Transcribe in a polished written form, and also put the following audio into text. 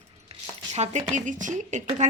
সাথে কি দিচ্ছি, একটুখানি।